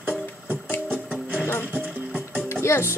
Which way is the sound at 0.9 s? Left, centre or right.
Right.